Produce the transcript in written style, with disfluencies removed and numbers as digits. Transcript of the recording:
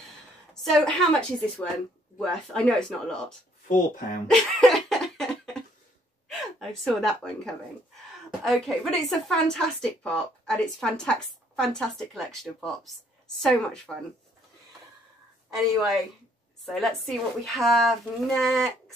So how much is this one worth? I know it's not a lot. £4. I saw that one coming. Okay, but it's a fantastic pop, and it's fantastic, fantastic collection of pops. So much fun. Anyway, so let's see what we have next.